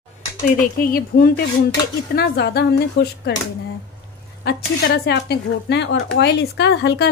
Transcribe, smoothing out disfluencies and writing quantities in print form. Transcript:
तो ये देखिए, ये भूनते भूनते इतना ज़्यादा हमने खुश्क कर लेना है, अच्छी तरह से आपने घोटना है और ऑयल इसका हल्का।